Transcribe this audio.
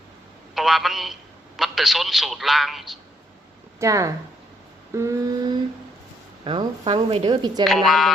เพราะว่ามันไปส้นสูตรล่าง จ้า เอาฟังไว้เด้อ พิจารณา เพราะว่า